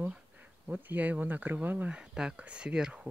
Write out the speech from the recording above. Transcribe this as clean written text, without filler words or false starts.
Вот я его накрывала так сверху.